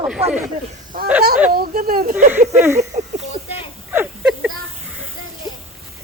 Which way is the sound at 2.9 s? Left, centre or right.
Right.